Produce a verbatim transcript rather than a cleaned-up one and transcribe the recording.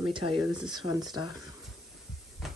Let me tell you, this is fun stuff.